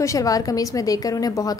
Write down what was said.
को शलवार कमीज़ में देखकर उन्हें बहुत।